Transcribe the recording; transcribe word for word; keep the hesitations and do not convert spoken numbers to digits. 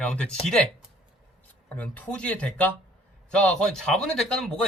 아무튼 지대, 이런 토지의 대가. 자, 과연 자본의 대가는 뭐가